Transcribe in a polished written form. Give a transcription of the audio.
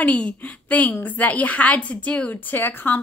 20 things that you had to do to accomplish.